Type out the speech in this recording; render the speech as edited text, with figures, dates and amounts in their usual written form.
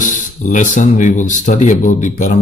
Lesson we will study about the